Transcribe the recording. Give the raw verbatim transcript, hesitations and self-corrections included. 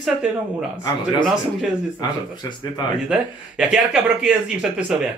Jenom u nás. Ano, u nás se může jezdit sto třicet. Ano, přesně tak. Vidíte? Jak Jarka Broky jezdí předpisově.